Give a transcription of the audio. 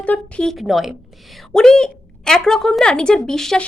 ঠিক নয়। উনি একরকম না নিজের বিশ্বাস।